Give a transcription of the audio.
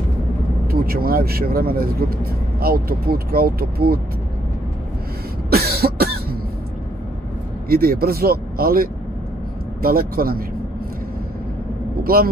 Tu ćemo najviše vremena izgubiti. Autoput ko autoput. Ide brzo, ali daleko nam je. Uglavnom,